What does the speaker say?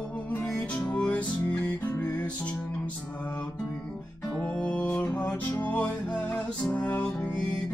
Rejoice ye Christians loudly, for our joy has now begun.